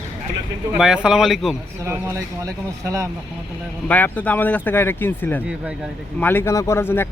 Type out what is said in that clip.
ভাই, আসসালামু আলাইকুম। আসসালামু আলাইকুম। ওয়ালাইকুম আসসালাম রহমতুল্লাহ। ভাই, আপনি তো আমাদের কাছ থেকে গাড়িটা কিনছিলেন। জি ভাই, গাড়িটা মালিকানা করার জন্য।